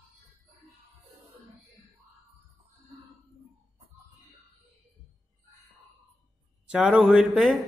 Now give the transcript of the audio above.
चारों व्हील पे।